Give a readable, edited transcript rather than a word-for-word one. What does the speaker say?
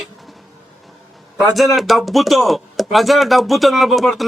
ప్రజల డబ్బుతో నడపబడుతున్న.